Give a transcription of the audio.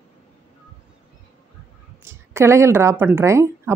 கிளைகள் ட்ரா பண்ணுறேன்.